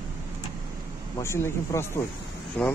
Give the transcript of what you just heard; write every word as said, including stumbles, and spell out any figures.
Mashina lekin простой. Shuni.